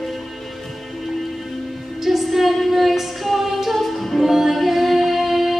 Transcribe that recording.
Just that nice kind of quiet.